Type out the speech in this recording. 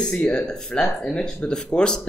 See a flat image, but of course